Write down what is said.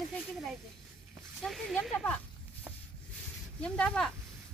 Nyam da ba. Nyam da ba.